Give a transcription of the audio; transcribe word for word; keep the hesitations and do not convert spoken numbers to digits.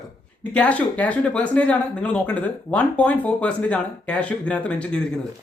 ഈ cashew കാഷ്യൂവിന്റെ percentage ആണ് നിങ്ങൾ നോക്കേണ്ടത്. One point four percentage ആണ് കാഷ്യൂ ഇതിനകത്ത് മെൻഷൻ ചെയ്തിരിക്കുന്നത്.